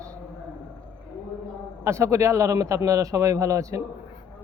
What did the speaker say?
আশা করি আল্লাহর রহমতে আপনারা সবাই ভালো আছেন।